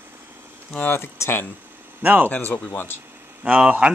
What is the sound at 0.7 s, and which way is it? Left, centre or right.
Speech, left.